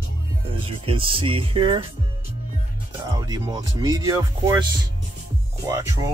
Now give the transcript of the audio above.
As you can see here, the Audi multimedia, of course, Quattro.